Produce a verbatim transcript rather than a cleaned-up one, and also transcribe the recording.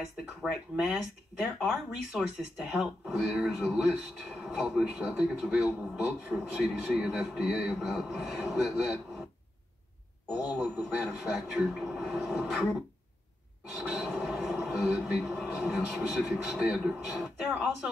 The correct mask, there are resources to help. There is a list published, I think it's available both from C D C and F D A, about that, that all of the manufactured approved masks uh, that meet you know, specific standards. There are also